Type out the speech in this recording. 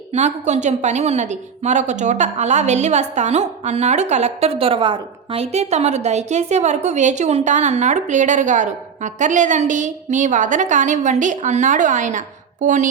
నాకు కొంచెం పని ఉన్నది. మరొక చోట అలా వెళ్ళి వస్తాను అన్నాడు కలెక్టర్ దొరవారు. అయితే తమరు దయచేసే వరకు వేచి ఉంటానన్నాడు ప్లీడరుగారు. అక్కర్లేదండి, మీ వాదన కానివ్వండి అన్నాడు ఆయన. పోనీ.